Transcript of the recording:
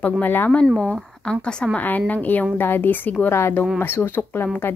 Pag malaman mo ang kasamaan ng iyong daddy, siguradong masusuklam ka.